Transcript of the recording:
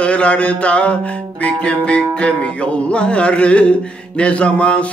Büklüm büklüm yolları ne zaman.